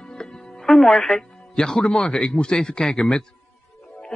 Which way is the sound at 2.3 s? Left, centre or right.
Left.